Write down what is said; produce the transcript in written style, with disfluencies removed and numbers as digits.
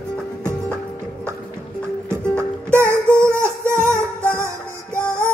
Tengo una santa en mi casa.